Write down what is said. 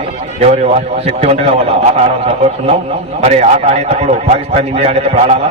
ఎవరి శక్తివంతంగా వాళ్ళ ఆట ఆడాలని కోరుతున్నాం. మరి ఆట ఆడేటప్పుడు పాకిస్తాన్ ఇండియా ఆడేటప్పుడు ఆడాలా.